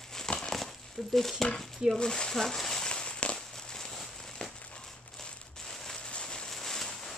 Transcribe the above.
তো দেখি কি অবস্থা।